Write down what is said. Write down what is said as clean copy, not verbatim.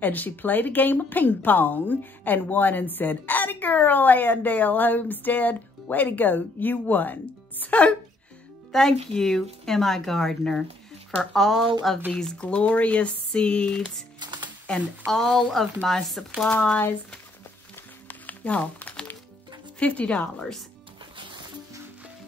And she played a game of ping pong and won and said, "Atta girl, Andale Homestead, way to go, you won." So thank you, MIgardener, for all of these glorious seeds and all of my supplies. Y'all, $50.